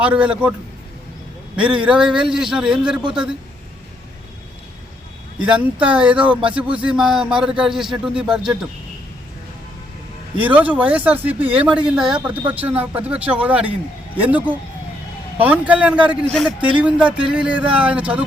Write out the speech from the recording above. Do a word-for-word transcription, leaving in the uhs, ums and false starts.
ఆరు వేల కోట్లు. మీరు ఇరవై వేలు చేసినారు, ఏం సరిపోతుంది? ఇదంతా ఏదో మసిపూసి మా మారడికాయ చేసినట్టుంది బడ్జెట్. ఈరోజు వైఎస్ఆర్సీపీ ఏమడిగిందయ్యా? ప్రతిపక్ష ప్రతిపక్ష హోదా అడిగింది. ఎందుకు? పవన్ కళ్యాణ్ గారికి నిజంగా తెలివిందా, తెలివి లేదా? ఆయన చదువు.